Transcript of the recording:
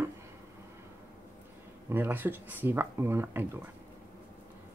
Nella successiva 1 e 2.